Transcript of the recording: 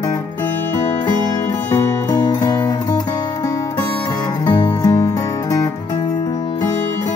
(no speech)